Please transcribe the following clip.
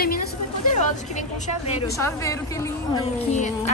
Minas Super Poderosas, que vem com chaveiro. Chaveiro, que lindo. Olha aqui.